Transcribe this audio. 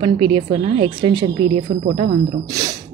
பிடிஎஃப்னா extension பிடிஎஃப்னு போட்டால் வந்துடும்.